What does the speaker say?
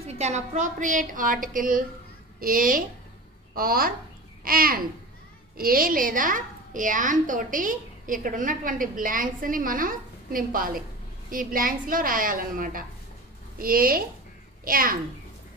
With an appropriate article a or an. A లేదా an తోటి ఇక్కడ ఉన్నటువంటి బ్లాంక్స్ని మనం నింపాలి. ఈ బ్లాంక్స్లో రాయాలన్నమాట. A, an.